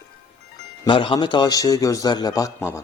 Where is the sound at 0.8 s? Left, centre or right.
Centre.